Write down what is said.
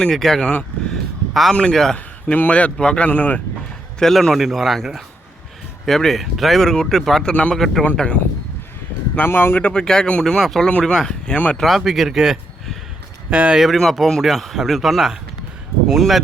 கேட்கணும். ஆம்பளைங்க நிம்மதியாக உக்காந்துன்னு செல்லை நோண்டின்னு வராங்க. எப்படி டிரைவருக்கு விட்டு பார்த்து நம்ம கிட்ட வந்துட்டாங்க. நம்ம அவங்ககிட்ட போய் கேட்க முடியுமா, சொல்ல முடியுமா? ஏம்மா டிராஃபிக் இருக்குது, எப்படிம்மா போக முடியும் அப்படின்னு சொன்னால், உன்னை.